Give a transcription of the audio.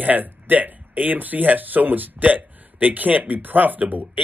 Has debt. AMC has so much debt, they can't be profitable.